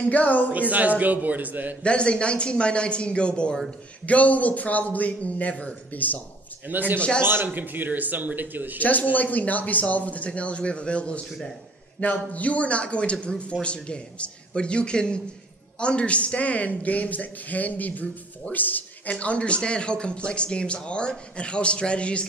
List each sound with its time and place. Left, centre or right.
0.0 s a man's voice: left
0.5 s a man's voice: right
1.8 s a man's voice: left
5.9 s a man's voice: left
6.7 s a man's voice: right
7.2 s a man's voice: right
7.4 s a man's voice: right
8.7 s a man's voice: left
11.2 s a man's voice: centre
12.0 s a man's voice: left
19.1 s a man's voice: left